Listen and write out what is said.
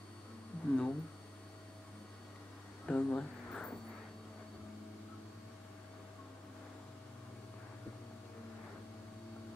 No. Don't want.